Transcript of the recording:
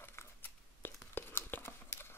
4.